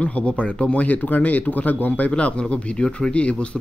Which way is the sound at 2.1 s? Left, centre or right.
Left.